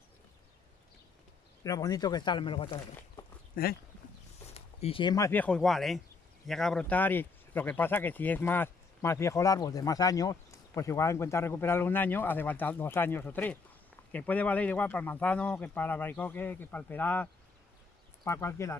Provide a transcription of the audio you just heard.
Lo bonito que está el melocotón, ¿eh? Y si es más viejo igual, ¿eh? Llega a brotar y lo que pasa que si es más viejo el árbol, de más años, pues igual en cuenta recuperarlo un año, hace falta 2 años o 3. Que puede valer igual para el manzano, que para el albaricoque, que para el peral, para cualquier árbol.